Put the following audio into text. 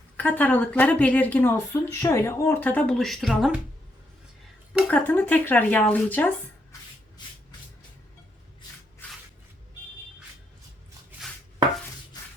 Kat aralıkları belirgin olsun. Şöyle ortada buluşturalım. Bu katını tekrar yağlayacağız.